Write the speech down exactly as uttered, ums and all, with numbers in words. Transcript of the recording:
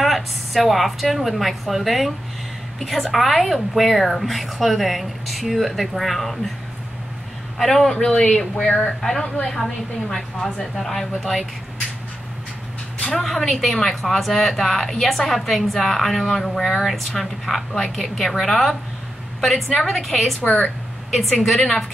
That so often with my clothing because I wear my clothing to the ground. I don't really wear, I don't really have anything in my closet that I would like, I don't have anything in my closet that, yes, I have things that I no longer wear and it's time to like get, get rid of, but it's never the case where it's in good enough